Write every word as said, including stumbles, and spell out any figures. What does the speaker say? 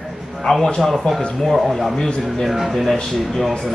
I want y'all to focus more on y'all music than, than that shit, you know what I'm saying?